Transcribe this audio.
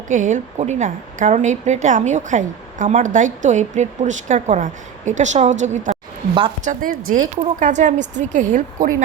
ওকে help করি না, কারণ এই প্লেটে আমিও খাই। আমার দায়িত্ব এই প্লেট পরিষ্কার করা, এটা সহযোগিতা। বাচ্চাদের যে কোনো কাজে আমি স্ত্রীকে হেল্প করি না।